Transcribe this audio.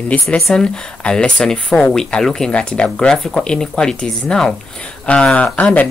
In this lesson, lesson 4, we are looking at the graphical inequalities now. Under